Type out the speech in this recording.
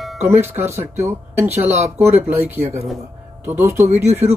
Comments कर सकते हो, इंशाल्लाह आपको रिप्लाई किया करूँगा। तो दोस्तों वीडियो शुरू।